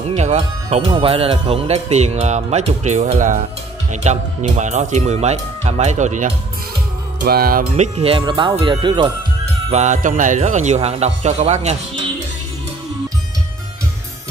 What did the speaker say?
Nha các bác, khủng không phải là khủng đắt tiền mấy chục triệu hay là hàng trăm, nhưng mà nó chỉ mười mấy, hai mấy thôi chị nha. Và mic thì em đã báo video trước rồi. Và trong này rất là nhiều hàng độc cho các bác nha.